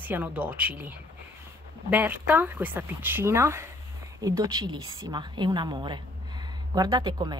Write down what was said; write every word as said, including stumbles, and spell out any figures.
Siano docili. Berta, questa piccina, è docilissima, è un amore. Guardate com'è.